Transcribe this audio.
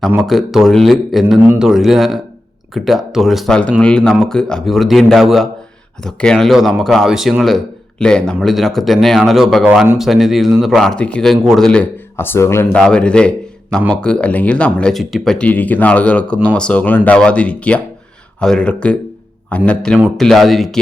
നമുക്ക് തൊഴിൽ, എന്നെന്നും തൊഴിൽ കിട്ടുക, തൊഴിൽ സ്ഥലങ്ങളിൽ നമുക്ക് അഭിവൃദ്ധി ഉണ്ടാവുക, അതൊക്കെയാണല്ലോ നമുക്ക് ആവശ്യങ്ങൾ അല്ലേ? നമ്മളിതിനൊക്കെ തന്നെയാണല്ലോ ഭഗവാൻ സന്നിധിയിൽ നിന്ന് പ്രാർത്ഥിക്കുകയും കൂടുതൽ. അസുഖങ്ങൾ ഉണ്ടാവരുതേ നമുക്ക്, അല്ലെങ്കിൽ നമ്മളെ ചുറ്റിപ്പറ്റിയിരിക്കുന്ന ആളുകൾക്കൊന്നും അസുഖങ്ങൾ ഉണ്ടാവാതിരിക്കുക, അവർക്ക് അന്നത്തിന് മുട്ടില്ലാതിരിക്കുക.